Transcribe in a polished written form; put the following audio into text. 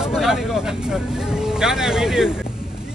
Johnny, go. Johnny, video.